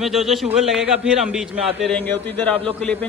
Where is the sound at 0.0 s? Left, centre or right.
Centre.